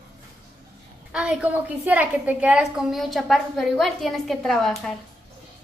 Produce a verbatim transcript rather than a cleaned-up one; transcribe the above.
Ay, como quisiera que te quedaras conmigo, chaparro, pero igual tienes que trabajar.